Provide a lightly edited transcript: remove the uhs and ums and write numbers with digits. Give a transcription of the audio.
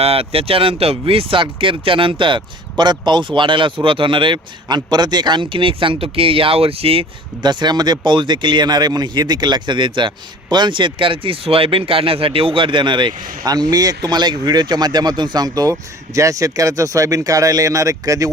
त्याच्यानंतर 20 तारखेच्या नंतर परत पाऊस वाढायला सुरुवात होणार आहे. आणि परत एक आणखीन एक सांगतो की यावर्षी दसऱ्यामध्ये पाऊस देखील येणार आहे, म्हणून हे देखील लक्षात द्यायचं. पण शेतकऱ्याची सोयाबीन काढण्यासाठी उघड देणार आहे. आणि मी एक तुम्हाला एक व्हिडिओच्या माध्यमातून सांगतो, ज्या शेतकऱ्याचं सोयाबीन काढायला येणार आहे कधी.